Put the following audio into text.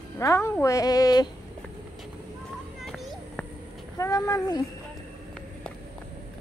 Wrong way. Hello, Mommy.